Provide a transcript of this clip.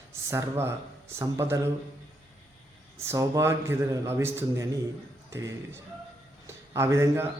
సర్వ సంపదలు సౌభాగ్యత లభిస్తుంది అని తెలియజేశారు. ఆ విధంగా.